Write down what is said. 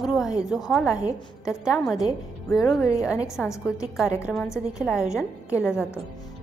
आहे, जो हॉल आहे, तर त्यामध्ये वेळोवेळी अनेक सांस्कृतिक कार्यक्रमांचं देखील आयोजन केलं जातं.